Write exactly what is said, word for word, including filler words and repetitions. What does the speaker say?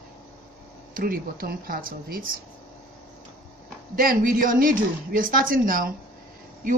through the bottom part of it. Then with your needle, we are starting now. You